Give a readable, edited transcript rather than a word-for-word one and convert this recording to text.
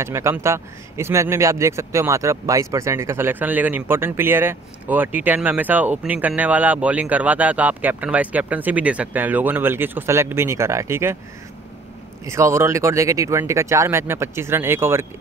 Match में कम था। इस मैच में भी आप देख सकते हो मात्र 22% इसका सिलेक्शन, लेकिन इंपॉर्टेंट प्लेयर है और T10 में हमेशा ओपनिंग करने वाला, बॉलिंग करवाता है, तो आप captain vice captain से भी दे सकते हैं। लोगों ने बल्कि इसको सेलेक्ट भी नहीं करा है, ठीक है। इसका ओवरऑल रिकॉर्ड देखें T20 का 4 मैच में 25 रन, एक ओवर।